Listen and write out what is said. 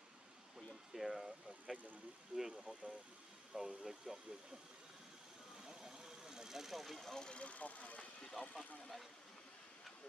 ពួកខ្ញុំ share page ខ្ញុំរឿងរហូតដល់ទៅលេខជាប់យើង មិនដល់ចូលវីដេអូខ្ញុំផុសវីដេអូផុសហ្នឹងដែរ។